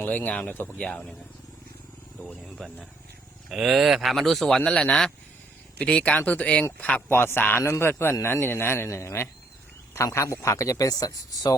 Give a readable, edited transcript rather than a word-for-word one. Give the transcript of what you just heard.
เลยงามเลยถั่วฝักยาวเนี่ยนะ ดูนี่เพื่อนๆนะ เออพามาดูสวนนั่นแหละนะ วิธีการพึ่งตัวเองผักปลอดสารนั่นเพื่อนๆนะนี่นะนี่เห็นไหม ทำค้างปลูกผักก็จะเป็นทรง